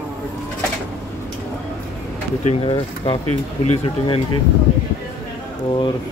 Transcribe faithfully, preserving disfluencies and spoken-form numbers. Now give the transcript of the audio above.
Seating है, काफ़ी खुली सीटिंग है इनकी। और।